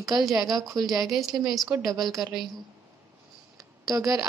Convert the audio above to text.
निकल जाएगा, खुल जाएगा, इसलिए मैं इसको डबल कर रही हूँ। तो अगर